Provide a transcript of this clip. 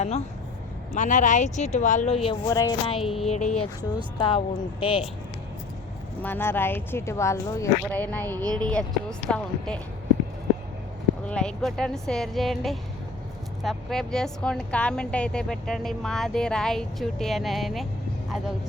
మన రాయచోటి వాళ్ళు ఎవరైనా ఈ వీడియో చూస్తూ ఉంటే, మన రాయచీటి వాళ్ళు ఎవరైనా ఈ వీడియో చూస్తూ ఉంటే ఒక లైక్ కొట్టండి, షేర్ చేయండి, సబ్స్క్రైబ్ చేసుకోండి, కామెంట్ అయితే పెట్టండి. మాది రాయచోటి అని అదొక.